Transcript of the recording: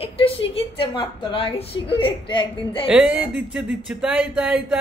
একটু শিখিচ্ছে মাত্র, আগে শিখুক একটু, একদিন যাই। এই দিচ্ছে দিচ্ছে, তাই তাই।